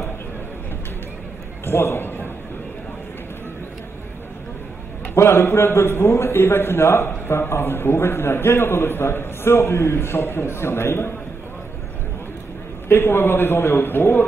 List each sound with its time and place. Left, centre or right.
1.7 s a man's voice: left
5.1 s a man's voice: left
12.8 s speech: left
13.8 s speech: left